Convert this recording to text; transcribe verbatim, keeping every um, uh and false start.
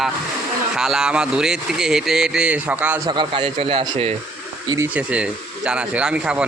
খালা আমার দূরের থেকে হেঁটে হেঁটে সকাল সকাল কাজে চলে আসে। কি দিচ্ছে সে? চানাচুর। আমি খাবো।